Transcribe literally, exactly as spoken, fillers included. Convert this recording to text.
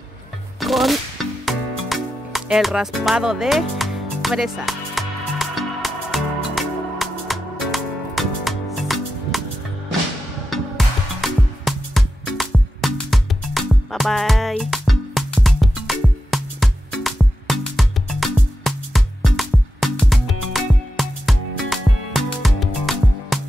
Con el raspado de fresa. Bye bye.